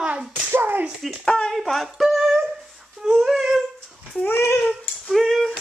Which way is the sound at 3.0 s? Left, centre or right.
Centre.